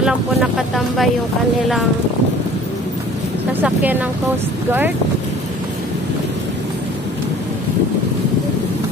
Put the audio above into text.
Lang po nakatambay yung kanilang sasakyan ng Coast Guard.